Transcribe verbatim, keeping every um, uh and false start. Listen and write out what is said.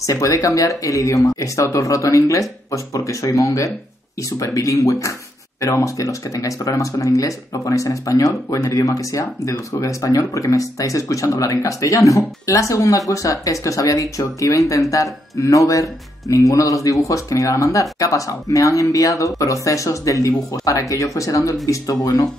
Se puede cambiar el idioma. He estado todo el rato en inglés, pues porque soy monger y súper bilingüe. Pero vamos, que los que tengáis problemas con el inglés lo ponéis en español o en el idioma que sea, deduzco que de español porque me estáis escuchando hablar en castellano. La segunda cosa es que os había dicho que iba a intentar no ver ninguno de los dibujos que me iban a mandar. ¿Qué ha pasado? Me han enviado procesos del dibujo para que yo fuese dando el visto bueno.